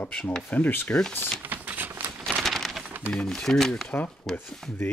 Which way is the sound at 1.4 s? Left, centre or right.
Right.